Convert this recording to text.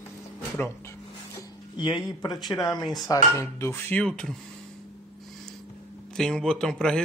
Pronto. E aí, para tirar a mensagem do filtro, tem um botão para